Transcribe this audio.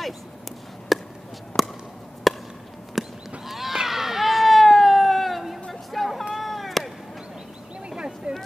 Nice. Oh, you worked so hard. Here we go, Sue.